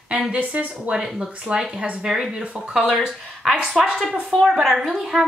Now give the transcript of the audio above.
And this is what it looks like. It has very beautiful colors. I've swatched it before, but I really haven't.